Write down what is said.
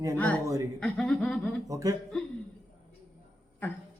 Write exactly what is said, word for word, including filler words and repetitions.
ഇനി എന്റെ മുഖമായിരിക്കും. ഓക്കെ.